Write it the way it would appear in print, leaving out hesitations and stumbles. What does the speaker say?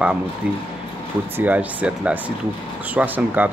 Pa monte pou tiraj 7 la, sitou 74.